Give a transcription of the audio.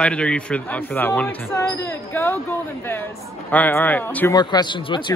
Excited are you for that? 1 to 10. Excited. Go Golden Bears. All right, all right. Two more questions. What's your